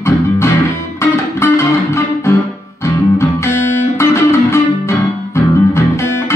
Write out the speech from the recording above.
(no speech)